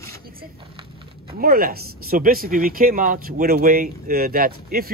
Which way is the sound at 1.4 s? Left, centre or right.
Right.